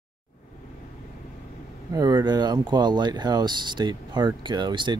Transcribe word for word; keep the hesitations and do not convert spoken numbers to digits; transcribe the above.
All right, we're at uh, Umpqua Lighthouse State Park. Uh, we stayed